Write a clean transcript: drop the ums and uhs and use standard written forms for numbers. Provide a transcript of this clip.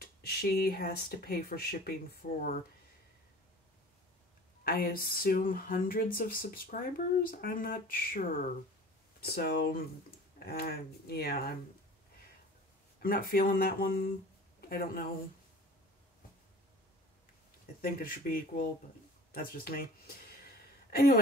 she has to pay for shipping for, I assume, hundreds of subscribers? I'm not sure. So, yeah, I'm not feeling that one. I don't know. I think it should be equal, but that's just me. Anyway.